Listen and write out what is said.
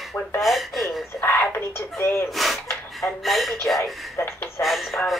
When bad things are happening to them. And maybe, Jane, that's the saddest part of